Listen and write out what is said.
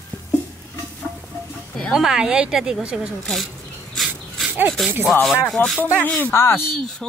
ও মা, এইটা দিয়ে ঘষে ঘষে উঠাই। এই তো উঠে যাচ্ছে, কত মিহি আঁশ।